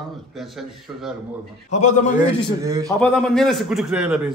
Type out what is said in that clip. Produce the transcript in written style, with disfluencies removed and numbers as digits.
Ben seni çözerim oğlum. Habadamın ne diyorsun? Habadamın neresi Kucuk Reyhan'a benziyor?